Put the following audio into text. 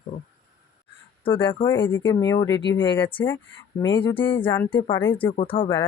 তো দেখো এদিকে মেয়েও রেডি হয়ে গেছে। মেয়ে যদি জানতে পারে যে কোথাও বেড়াতে।